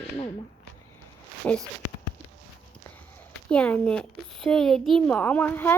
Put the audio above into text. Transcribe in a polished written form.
Ama neyse. Yani söylediğim o ama her